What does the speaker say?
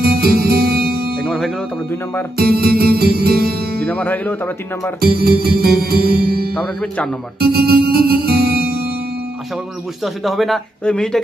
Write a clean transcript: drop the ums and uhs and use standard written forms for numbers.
এক নম্বর হয়ে গেল, তারপরে 2 নম্বর, 2 নম্বর হয়ে গেল, তারপরে 3 নম্বর, তারপরে আসবে 4 নম্বর। আশা করি কোনো বুঝতে অসুবিধা হবে না। তো এই মিউজিকটা।